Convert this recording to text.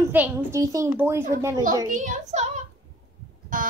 Things do you think boys would never do? Locking us up.